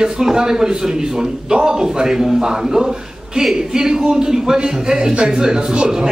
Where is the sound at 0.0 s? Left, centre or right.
Centre.